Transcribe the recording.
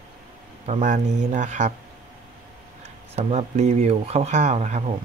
ประมาณนี้นะครับ สำหรับรีวิวคร่าวๆนะครับผม